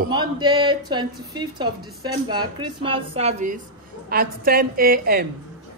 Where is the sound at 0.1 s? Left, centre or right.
Centre.